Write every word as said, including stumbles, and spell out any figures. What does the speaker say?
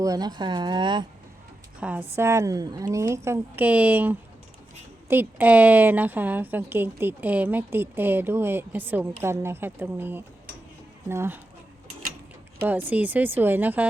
วนะคะ ขาสั้น อันนี้กางเกง ติดแอร์นะคะ กางเกงติดแอร์ไม่ติดแอร์ด้วยผสมกันนะคะตรงนี้ เนาะ ก็สีสวยๆนะคะ